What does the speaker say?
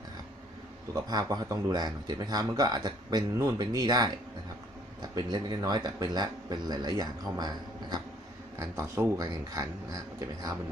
นะครับ สุขภาพก็ต้องดูแลหน่อยเจ็ดไม้เท้ามันก็อาจจะเป็นนู่นเป็นนี่ได้นะครับแต่เป็นเล็กๆน้อยๆแต่เป็นและเป็นหลาย ๆ อย่างเข้ามานะครับ การต่อสู้การแข่งขันนะฮะเจ็ดไม้เท้ามัน